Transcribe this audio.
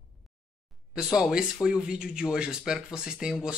Pessoal, esse foi o vídeo de hoje. Eu espero que vocês tenham gostado.